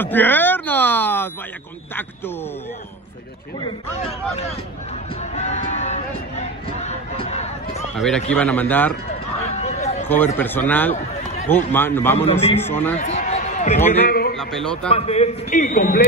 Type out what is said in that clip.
Piernas, vaya contacto. A ver, aquí van a mandar cover personal. Vámonos, zona. Holding la pelota. Incompleto.